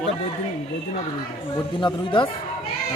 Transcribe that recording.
Baidyanath Ruidas.